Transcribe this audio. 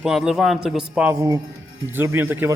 Ponadlewałem tego spawu, zrobiłem takie